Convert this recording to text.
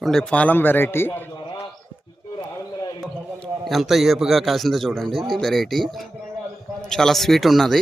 చూడండి, ఫాలం వెరైటీ ఎంత ఏపుగా కాసిందో చూడండి. ఇది వెరైటీ చాలా స్వీట్ ఉన్నది.